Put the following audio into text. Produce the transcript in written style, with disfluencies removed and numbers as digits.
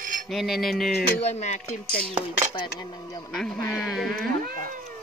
នេះនេះនេះនេះ គឺឲ្យមកឃីមចេញលុយទៅពេទ្យថ្ងៃហ្នឹងយកមកដាក់ក្បែរ។